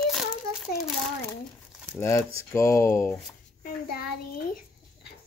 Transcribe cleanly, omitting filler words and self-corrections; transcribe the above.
These are the same one. Let's go. And Daddy.